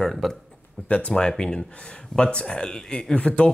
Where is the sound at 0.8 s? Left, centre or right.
Left.